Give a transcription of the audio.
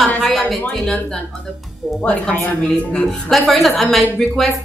Higher maintenance than other people when it comes to relationship. Like for instance, I might request.